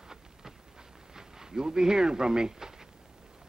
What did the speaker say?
You'll be hearing from me.